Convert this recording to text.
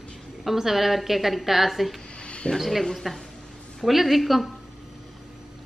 Vamos a ver qué carita hace. A ver si le gusta. Huele rico.